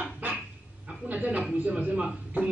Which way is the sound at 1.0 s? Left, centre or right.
Right.